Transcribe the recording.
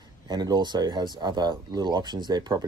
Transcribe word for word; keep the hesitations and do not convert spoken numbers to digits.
And it also has other little options there, property.